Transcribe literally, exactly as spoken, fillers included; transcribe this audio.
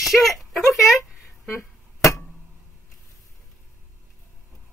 Shit. Okay.